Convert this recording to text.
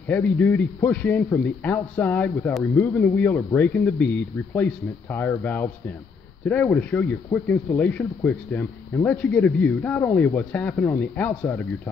Heavy duty push in from the outside without removing the wheel or breaking the bead replacement tire valve stem. Today I want to show you a quick installation of QuikStem and let you get a view not only of what's happening on the outside of your